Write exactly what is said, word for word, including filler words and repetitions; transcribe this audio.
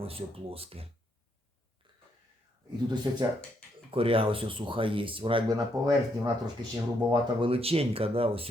Ось о плоске. І тут ось ця коряга ось суха є. Вона якби на поверхні, вона трошки ще грубовата, величенька, да, ось.